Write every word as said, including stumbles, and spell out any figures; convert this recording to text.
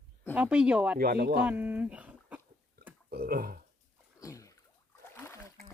เอาไปหยอด หยอดแล้วบ่ ดีก่อน